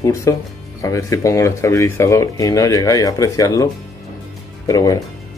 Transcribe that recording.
Curso. A ver si pongo el estabilizador y no llegáis a apreciarlo, pero bueno.